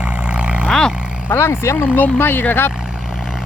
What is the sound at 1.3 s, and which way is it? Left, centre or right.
Speech, left.